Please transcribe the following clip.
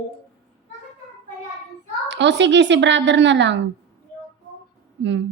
Bakit ako pala dito? O sige, si brother na lang. Ayoko.